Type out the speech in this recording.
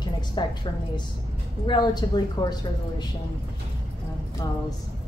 Can expect from these relatively coarse resolution models.